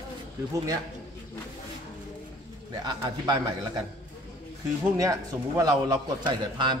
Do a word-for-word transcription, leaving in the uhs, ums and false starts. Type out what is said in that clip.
คือพวกเนี้ย เดี๋ยวอธิบายใหม่กันแล้วกัน คือพวกเนี้ยสมมุติว่าเราเรากดใส่สายพาน